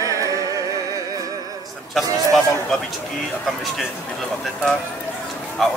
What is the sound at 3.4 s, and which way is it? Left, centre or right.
Speech, centre.